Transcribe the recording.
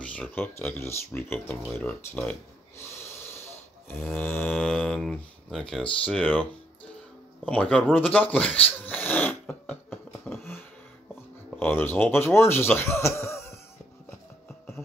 Are cooked. I could just recook them later tonight. And okay, so oh my god, where are the duck legs? Oh, there's a whole bunch of oranges I got.